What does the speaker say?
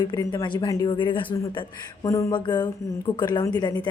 होईपर्यंत माझी भांडी वगैरे घासून होतात, म्हणून मग कुकर लावून दिला आणि.